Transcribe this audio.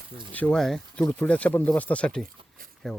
शिवाय तुडतुड्याच्या बंदोबस्तासाठी हे.